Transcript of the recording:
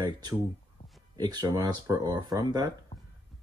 Like 2 extra miles per hour from that.